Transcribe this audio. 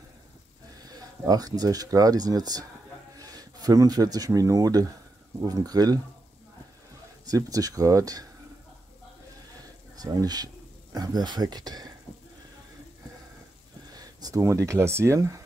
68 Grad, die sind jetzt 45 Minuten auf dem Grill. 70 Grad. Das ist eigentlich perfekt. Jetzt tun wir die glasieren.